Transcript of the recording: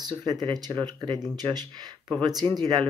Sufletele celor credincioși, povățuindu-i la